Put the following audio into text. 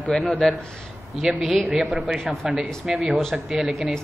To another, ये भी reappropriation fund इसमें भी हो सकती है, लेकिन।